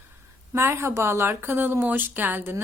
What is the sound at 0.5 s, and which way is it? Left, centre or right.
Speech, right.